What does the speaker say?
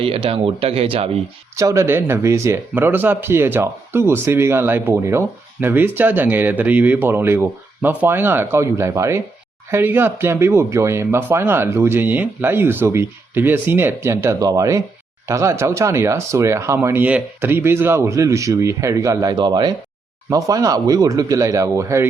အတန်းကိုတက်ခဲ့ကြပြီးကြောက်တတ်တဲ့နဗေးစ်ရဲ့မတော်တဆဖြစ်ရပ်ကြောင့်သူ့ကိုဆေးပေးခန်းလိုက်ပို့နေတော့နဗေးစ်ကျကျန်ခဲ့တဲ့သတိပေးဘောလုံးလေးကိုမဖိုင်းကကောက်ယူလိုက်ပါတယ်။ဟယ်ရီကပြန်ပေးဖို့ပြောရင်မဖိုင်းကလိုချင်ရင်လိုက်ယူဆိုပြီးတံမြက်စည်းနဲ့ပြန်တက်သွားပါတယ်။ဒါကချောက်ချနေတာဆိုတဲ့ဟာမိုင်နီရဲ့သတိပေးစကားကိုလှစ်လူရှူပြီးဟယ်ရီကလိုက်သွားပါတယ်။မဖိုင်းကအဝေးကိုလွှတ်ပစ်လိုက်တာကိုဟယ်ရီ